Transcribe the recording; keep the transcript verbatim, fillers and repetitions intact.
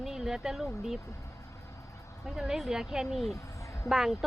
นี่เหลือแต่ลูกดิบ มันก็เลยเหลือแค่นี้ บางต้น